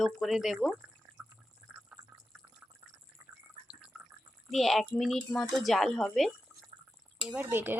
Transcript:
করে দেব। দিয়ে 1 মিনিট মতো জাল হবে। এবার বেটে।